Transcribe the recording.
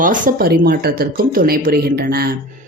சுவாச பரிமாற்றத்திற்கும் துணை புரிகின்றன.